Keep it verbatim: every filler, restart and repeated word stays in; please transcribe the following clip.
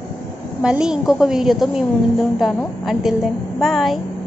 మళ్ళీ ఇంకొక వీడియోతో మీ ముందు ఉంటాను. Until then bye.